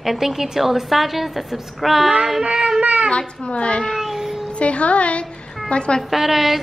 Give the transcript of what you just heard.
And thank you to all the sergeants that subscribed, liked my, say hi, liked my photos.